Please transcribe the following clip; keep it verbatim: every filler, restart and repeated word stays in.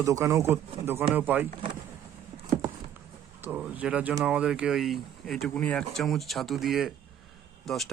দোকানেও দোকানেও পাই। তো যেটার জন্য আমাদেরকে ওই এইটুকুনি এক চামচ ছাতু দিয়ে দশ।